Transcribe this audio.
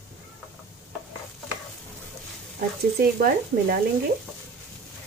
अच्छे से एक बार मिला लेंगे।